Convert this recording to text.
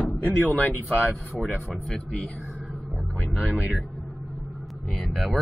In the old 95 Ford F-150, 4.9 liter. And we're